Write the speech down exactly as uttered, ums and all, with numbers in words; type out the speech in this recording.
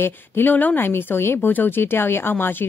ဒီလိုလုပ်နိုင်ပြီဆိုရင် ဗိုလ်ချုပ်ကြီးတယောက်ရဲ့အောက်မှာရှိ